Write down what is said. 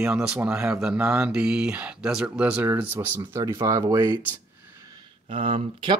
On this one I have the 9D Desert Lizards with some 35 weight. Kept